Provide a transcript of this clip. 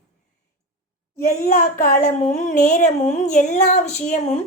எல்லா காலமும் நேரமும் எல்லா விஷயமும்.